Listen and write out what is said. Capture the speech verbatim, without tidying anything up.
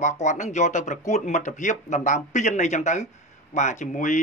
ស់គាត់នឹងយកទៅប្រកួតមិត្តភាពដណ្ដើមពានអីចឹងទៅ បាទ ជាមួយ។